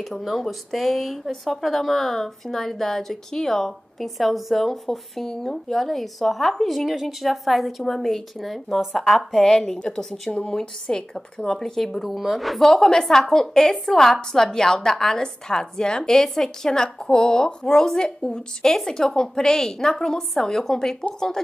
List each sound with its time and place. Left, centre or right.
0.2 s a woman's voice: centre
12.0 s speech: centre
12.6 s a woman's voice: centre